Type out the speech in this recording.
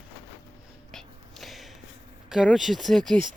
Коротше, це якийсь.